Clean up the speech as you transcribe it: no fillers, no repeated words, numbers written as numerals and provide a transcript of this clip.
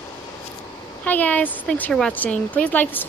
Hi guys, thanks for watching. Please like this